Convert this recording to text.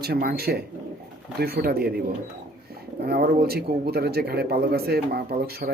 হচ্ছে মাংসে 2 ফোঁটা দিয়ে দিব। আমি আবারও বলছি, কবুতরের যে ঘাড়ে পালক আছে, পালক সরাই।